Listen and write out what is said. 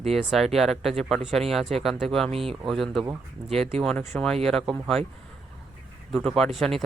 দিয়ে সাইডে আরেকটা যে পার্টিশানই আছে এখান থেকেও আমি ওজন দেবো। যেহেতু অনেক সময় এরকম হয় দুটো পার্টিশানই।